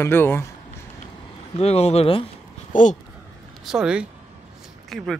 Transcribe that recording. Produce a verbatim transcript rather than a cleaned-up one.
Deu. Deu. Oh, sorry. Keep.